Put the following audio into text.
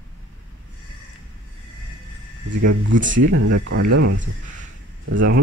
እዚህ ጋር good ሲል እንለቀዋለን ማለት ነው። ከዛ አሁን።